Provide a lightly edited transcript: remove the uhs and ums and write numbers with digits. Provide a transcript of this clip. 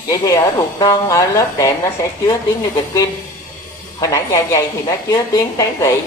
Vậy thì ở ruột non, ở lớp đệm nó sẽ chứa tuyến Lieberkühn. Hồi nãy dạ dày thì nó chứa tuyến đáy vị.